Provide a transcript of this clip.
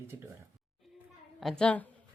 വരാം. അച്ഛാ.